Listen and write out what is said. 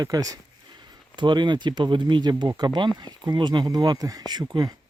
Якась тварина, типу ведмідь або кабан, яку можна годувати щукою.